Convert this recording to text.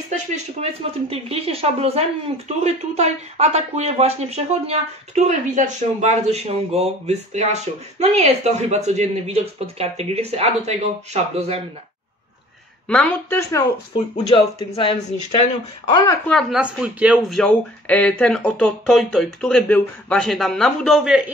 Jesteśmy jeszcze powiedzmy o tym tygrysie szablozębnym, który tutaj atakuje właśnie przechodnia, który widać, że bardzo się go wystraszył. No nie jest to chyba codzienny widok spotkać tygrysy, a do tego szablozębne. Mamut też miał swój udział w tym całym zniszczeniu. On akurat na swój kieł wziął ten oto Toi-Toi, który był właśnie tam na budowie.